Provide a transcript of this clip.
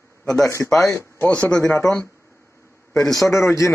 Να τα χτυπάει όσο το δυνατόν περισσότερο γίνεται.